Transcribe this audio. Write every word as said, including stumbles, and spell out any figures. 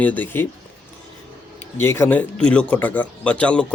নিয়ে দেখি যে এখানে দুই লক্ষ টাকা বা চার লক্ষ।